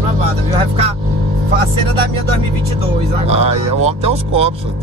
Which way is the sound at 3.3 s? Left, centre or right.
Centre.